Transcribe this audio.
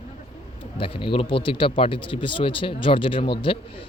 দেখেন, এগুলো প্রত্যেকটা party three piece রয়েছে জর্জেটের মধ্যে।